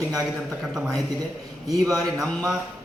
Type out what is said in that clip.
ಆಗಿದೆ ಅಂತಕ್ಕಂಥ ಮಾಹಿತಿ ಇದೆ. ಈ ಬಾರಿ ನಮ್ಮ.